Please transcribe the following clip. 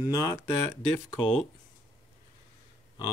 Not that difficult.